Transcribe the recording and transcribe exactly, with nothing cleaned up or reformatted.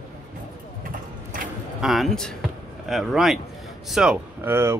And, uh, right, so uh,